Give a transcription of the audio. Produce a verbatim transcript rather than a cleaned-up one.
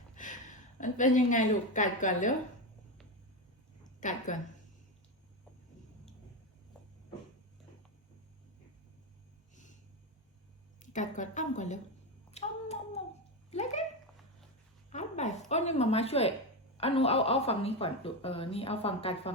มันเป็นยังไงลูกกัดก่อนเร็ว กัดก่อน กัดก่อนอ้ำก่อนเร็วอ้ำอ้ำอ้ำแล้วกัน อ้ำไปโอ้นี่มามาช่วยเอาหนูเอาเอาฝั่งนี้ก่อนลูกเออนี่เอาฝั่งกัดฝั่ง